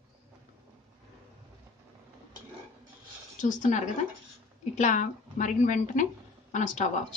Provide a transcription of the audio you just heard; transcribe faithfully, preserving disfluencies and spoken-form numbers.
చూస్తున్నారు కదా, ఇట్లా మరిగిన వెంటనే మనం స్టవ్ ఆఫ్.